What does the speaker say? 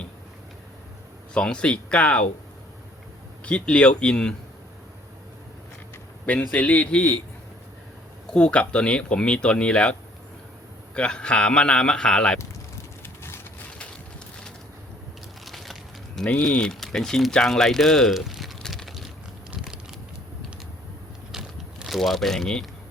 249 คิดเลียวอิน เป็นซีรีส์ที่ คู่กับตัวนี้ผมมีตัวนี้แล้ว ก็หามานานมาหาหลาย นี่เป็นชินจังไรเดอร์ ตัวเป็นอย่างนี้